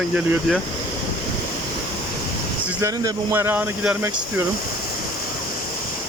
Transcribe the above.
Geliyor diye. Sizlerin de bu merakını gidermek istiyorum.